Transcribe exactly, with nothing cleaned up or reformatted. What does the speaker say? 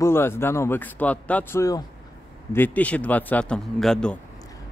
Было сдано в эксплуатацию в две тысячи двадцатом году.